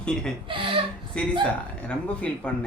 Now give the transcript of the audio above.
சீரியஸாக ரொம்ப ஃபீல் பண்ணேன்.